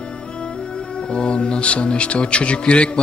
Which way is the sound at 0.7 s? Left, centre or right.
Left.